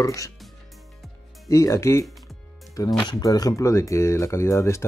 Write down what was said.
Y aquí tenemos un claro ejemplo de que la calidad de esta